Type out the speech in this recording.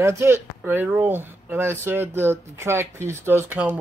That's it, ready to roll. And I said that the track piece does come